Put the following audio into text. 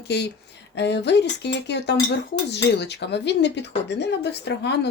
Вирізки, який там вверху з жилочками, він не підходить ні на бефстрогану.